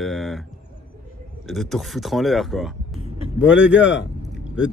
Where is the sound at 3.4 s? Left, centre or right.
Centre.